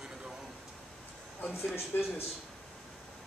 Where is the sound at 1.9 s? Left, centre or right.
Left.